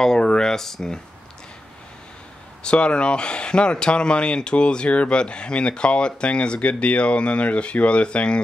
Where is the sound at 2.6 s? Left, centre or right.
Left.